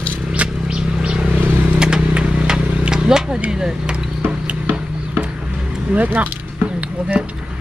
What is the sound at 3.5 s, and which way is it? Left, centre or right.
Speech, centre.